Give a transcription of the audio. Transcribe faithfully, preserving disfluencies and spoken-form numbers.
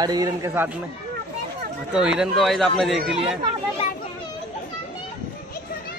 हिरन के साथ में। तो हिरन तो गाइस आपने देख ही लिया है।